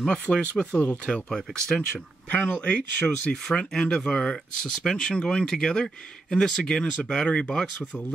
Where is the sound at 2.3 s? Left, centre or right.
Centre.